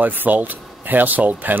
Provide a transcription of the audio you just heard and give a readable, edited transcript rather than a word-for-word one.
Volt household panel.